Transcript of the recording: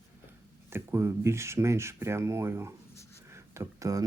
Такою більш-менш прямою. Тобто.